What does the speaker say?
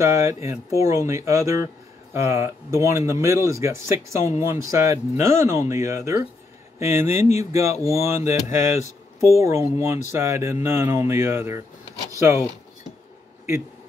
Side and 4 on the other. The one in the middle has got 6 on one side, none on the other. And then you've got one that has 4 on one side and none on the other. So it